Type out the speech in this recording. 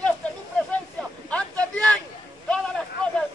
En mi presencia, antes bien, todas las cosas.